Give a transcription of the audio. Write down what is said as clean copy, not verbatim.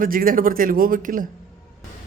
ಜಿಗಿದಾಡಿ ಬರ್ತಿ, ಅಲ್ಲಿಗೆ ಹೋಗ್ಬೇಕಿಲ್ಲ.